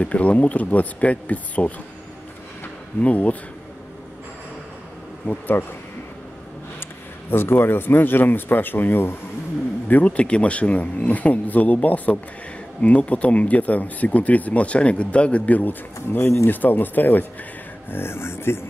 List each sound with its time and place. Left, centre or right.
0.0 s speech: left
3.0 s speech: left
5.2 s speech: left
7.2 s speech: left
9.8 s speech: left
17.9 s speech: left